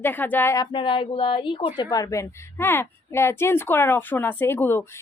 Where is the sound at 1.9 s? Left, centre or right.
Left.